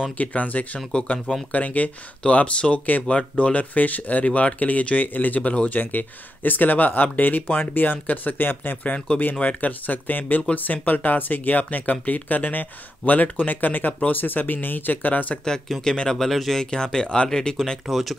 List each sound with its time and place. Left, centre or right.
0.2 s speech: left
8.8 s speech: left
15.8 s speech: centre
16.2 s speech: centre
16.7 s speech: centre
17.8 s speech: centre